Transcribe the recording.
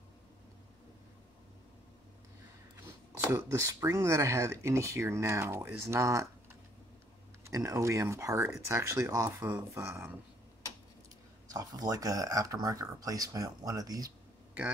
So the spring that I have in here now is not an OEM part. It's actually off of like a aftermarket replacement, one of these guys.